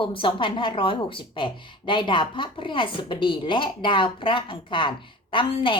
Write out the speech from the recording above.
ม 2568 ได้ดาวพระพฤหัสบดีและดาวพระอังคารตำแหน่ง